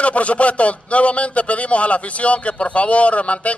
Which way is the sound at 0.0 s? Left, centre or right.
Left.